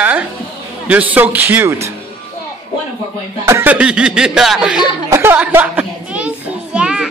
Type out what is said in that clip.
You're so cute. 104.5. Yeah.